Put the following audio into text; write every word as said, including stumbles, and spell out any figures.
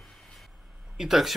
Итак,